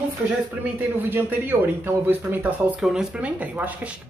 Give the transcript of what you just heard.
Uns que eu já experimentei no vídeo anterior, então eu vou experimentar só os que eu não experimentei. Eu acho que é